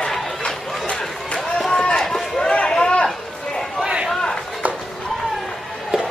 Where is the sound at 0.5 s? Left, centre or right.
Centre.